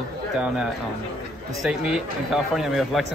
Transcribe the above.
Down at the state meet in California. We have Lexington.